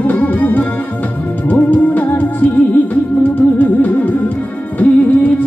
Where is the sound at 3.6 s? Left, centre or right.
Left.